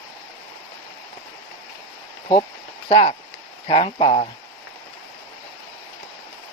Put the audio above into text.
พบซากช้างป่า